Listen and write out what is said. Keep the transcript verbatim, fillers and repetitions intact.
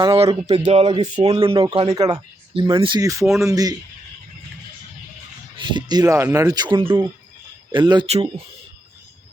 చాలా వరకు పెద్దవాళ్ళకి ఫోన్లు ఉండవు, కానీ ఇక్కడ ఈ మనిషికి ఫోన్ ఉంది. ఇలా నడుచుకుంటూ వెళ్ళొచ్చు.